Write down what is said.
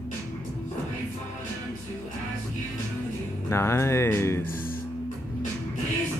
Nice.